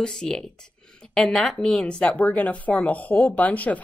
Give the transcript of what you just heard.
Dissociate. And that means that we're going to form a whole bunch of